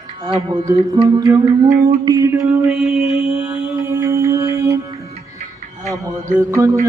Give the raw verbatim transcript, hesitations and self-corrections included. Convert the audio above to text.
அமுது கொஞ்சம் ஊட்டிடுவேன், அமுது கொஞ்சம்.